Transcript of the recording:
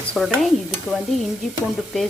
சொல்கிறேன். இதுக்கு வந்து இஞ்சி பூண்டு பேஸ்ட்.